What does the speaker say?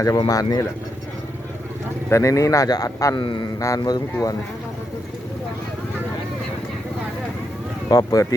จะประมาณนี้แหละ แต่ในนี้น่าจะอัดอั้นนานพอสมควร ก็เปิดปี